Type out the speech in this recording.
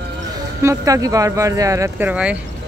मक्का की बार बार ज़ियारत करवाए।